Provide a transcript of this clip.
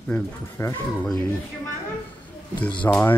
Been professionally designed.